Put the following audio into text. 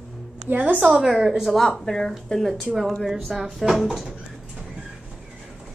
Yeah, this elevator is a lot better than the two elevators that I filmed.